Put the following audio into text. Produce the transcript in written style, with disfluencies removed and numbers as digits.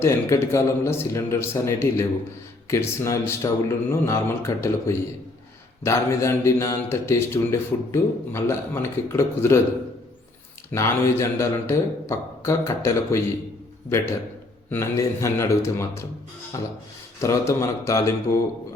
వెనకటి కాలంలో సిలిండర్స్ అనేటివి లేవు. కిరసనాయిల్ స్టవ్లును నార్మల్ కట్టెల పొయ్యి, దాని మీద వండినంత టేస్ట్ ఉండే ఫుడ్ మళ్ళీ మనకి ఇక్కడ కుదరదు. నాన్ వెజ్ వండాలంటే పక్కా కట్టెల పొయ్యి బెటర్, నన్ను అడిగితే మాత్రం అలా. తర్వాత మనకు తాలింపు.